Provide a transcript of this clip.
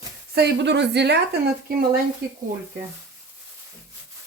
Все, і буду розділяти на такі маленькі кульки.